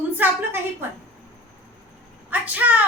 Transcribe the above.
तुमचं आपलं काही पण. अच्छा.